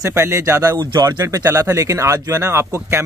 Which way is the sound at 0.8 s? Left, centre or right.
Right.